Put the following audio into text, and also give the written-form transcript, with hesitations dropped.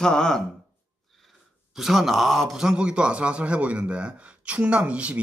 부산, 아, 부산 거기 또 아슬아슬해 보이는데. 충남 22.